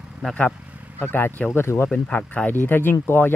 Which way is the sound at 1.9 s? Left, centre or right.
Centre.